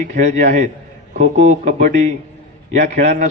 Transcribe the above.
खेळ जे आहेत, खो खो, कबड्डी या खेळांना.